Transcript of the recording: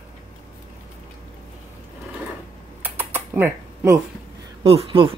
Come here. Move. Move, move.